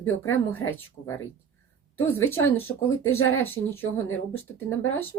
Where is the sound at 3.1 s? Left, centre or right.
Left.